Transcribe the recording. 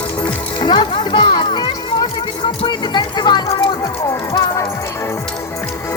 Раз, два. Теж можна підхопити танцювальну музику. Молодці.